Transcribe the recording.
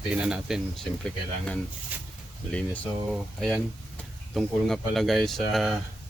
Tingnan natin, siyempre kailangan malinis. So ayan, tungkol nga pala guys sa